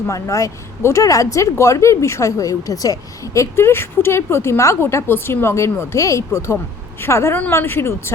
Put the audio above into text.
নয়, গোটা রাজ্যের গর্বের বিষয় হয়ে উঠেছে। 31 ফুটের প্রতিমা গোটা পশ্চিমবঙ্গের মধ্যে এই প্রথম। সাধারণ মানুষের উচ্ছ্বাস।